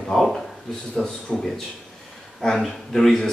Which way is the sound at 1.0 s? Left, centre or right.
Left.